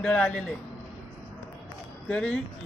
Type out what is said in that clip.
मंडळ आलेले तरी.